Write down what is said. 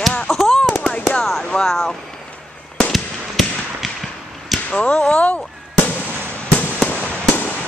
Yeah. Oh my God, wow. Oh, oh.